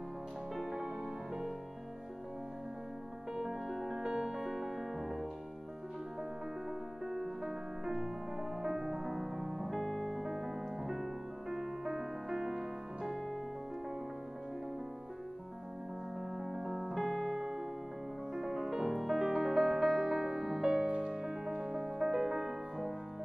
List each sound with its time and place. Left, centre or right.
0.6 s music: centre
3.6 s music: centre
7.1 s music: centre
9.8 s piano: centre
11.5 s music: centre
16.4 s music: centre
17.1 s piano: centre
17.4 s music: centre